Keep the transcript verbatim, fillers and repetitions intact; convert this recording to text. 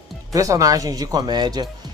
Personagens de comédia.